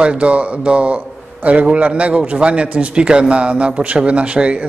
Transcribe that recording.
Do regularnego używania TeamSpeaka na potrzeby naszej